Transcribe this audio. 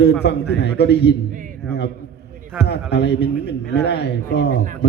ดินฟังที่ไหนก็ได้ยินนะครับ ถ้าอะไรมันไม่ได้ก็